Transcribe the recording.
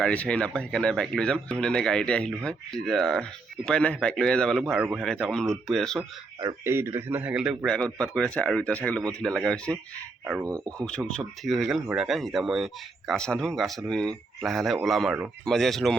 গাড়ী চাড়ী নাপায়, সেইকাৰণে বাইক লৈ যাম। নহ'লে গাড়ীতে আহিলোঁ হয়। এতিয়া উপায় নাই, বাইক লৈয়ে যাব লাগিব। আৰু বঢ়িয়াকৈ এতিয়া অকণমান ৰ'দ পৰি আছোঁ। আৰু এই দুটা চাইকেলটো পূৰাকৈ উৎপাত কৰি আছে। আৰু এতিয়া চাইকেলটো বহুত ধুনীয়া লগা হৈছে। আৰু অসুখ চসুখ চব ঠিক হৈ গ'ল বঢ়িয়াকৈ। এতিয়া মই গা চা ধুওঁ, গা চা ধুই লাহে লাহে ওলাম। আৰু মই আছিলোঁ।